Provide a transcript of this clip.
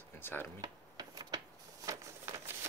inside of me.